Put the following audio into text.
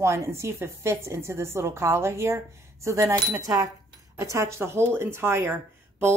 One and see if it fits into this little collar here. So then I can attach the whole entire bowl.